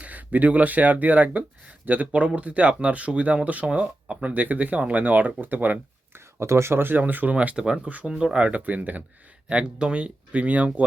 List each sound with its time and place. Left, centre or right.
0.0 s speech: right
6.1 s speech: right
7.5 s speech: centre; by 9.0 s right
9.5 s speech: right